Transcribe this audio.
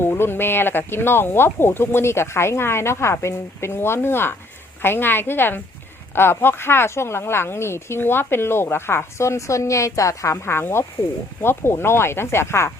รุ่นแม่แล้วก็กินน่อง งัวผู้ทุกมื้อนี้ก็ขายง่ายเนาะค่ะ เป็นงัวเนื้อ ขายง่ายคือกัน พ่อค้าช่วงหลังๆ นี่ที่งัวเป็นโรคละค่ะ ส่วนใหญ่จะถามหางัวผู้ งัวผู้น้อยจั่งซี้ค่ะ